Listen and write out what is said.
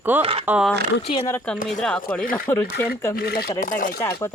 ರುಚಿ ಏನಾರು ಕಮ್ಮಿ ಇದ್ದರೆ ಹಾಕೊಳ್ಳಿ. ನಾವು ರುಚಿ ಏನು ಕಮ್ಮಿ ಇಲ್ಲ, ಕರೆಕ್ಟಾಗಿ ಐತೆ, ಹಾಕೋತಾ.